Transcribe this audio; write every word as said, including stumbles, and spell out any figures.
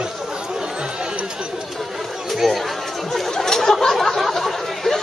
뭐.